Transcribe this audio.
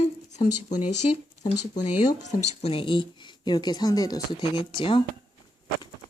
30분의 10, 30분의 6, 30분의 2 이렇게 상대도수 되겠지요.